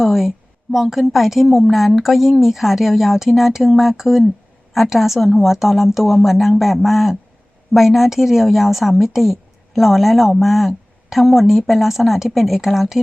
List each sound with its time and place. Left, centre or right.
0.0 s a woman's voice: centre